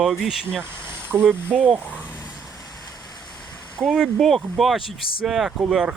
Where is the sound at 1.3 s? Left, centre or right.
Right.